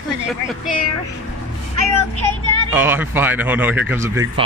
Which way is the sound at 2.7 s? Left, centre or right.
Centre.